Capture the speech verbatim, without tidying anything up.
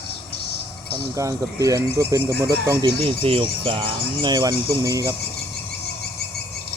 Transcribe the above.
ทำการสับเปลี่ยนเพื่อเป็นขบวนรถท้องถิ่นที่ สี่หกสาม ในวันพรุ่งนี้ครับ